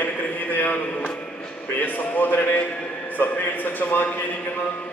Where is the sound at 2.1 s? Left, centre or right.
Left.